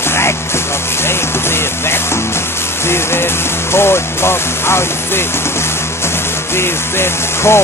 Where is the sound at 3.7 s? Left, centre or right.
Left.